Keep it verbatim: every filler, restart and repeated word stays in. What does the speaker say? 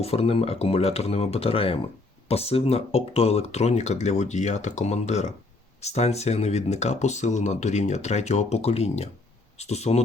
Буферними акумуляторними батареями. Пасивна оптоелектроніка для водія та командира. Станція навідника посилена до рівня третього покоління. Стосовно.